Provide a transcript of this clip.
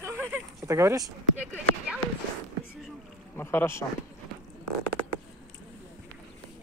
Что ты говоришь? Я говорю, я лучше посижу. Ну хорошо.